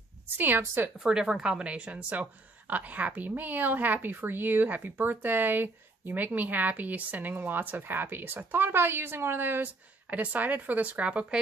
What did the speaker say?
stamps for different combinations. So happy mail, happy for you, happy birthday, you make me happy, sending lots of happy. So I thought about using one of those. I decided for the scrapbook page.